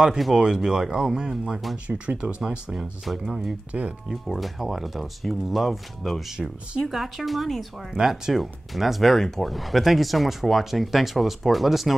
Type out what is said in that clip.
A lot of people always be like, oh man, like why don't you treat those nicely? And it's just like, no, you did. You wore the hell out of those. You loved those shoes. You got your money's worth. That too, and that's very important. But thank you so much for watching. Thanks for all the support. Let us know